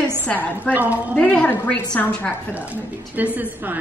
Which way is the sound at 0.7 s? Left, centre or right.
Centre.